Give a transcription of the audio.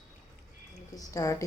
మనకి స్టార్టింగ్.